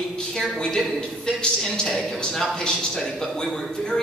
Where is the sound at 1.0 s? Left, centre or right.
Centre.